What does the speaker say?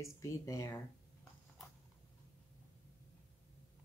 Be there.